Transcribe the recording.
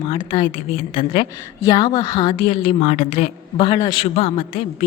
ಮಾಡ್ತಾ ಇದ್ದೀವಿ ಅಂತಂದರೆ ಯಾವ ಹಾದಿಯಲ್ಲಿ ಮಾಡಿದ್ರೆ ಬಹಳ ಶುಭ ಮತ್ತು.